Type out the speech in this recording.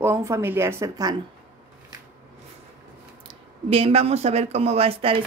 O a un familiar cercano. Bien, vamos a ver cómo va a estar.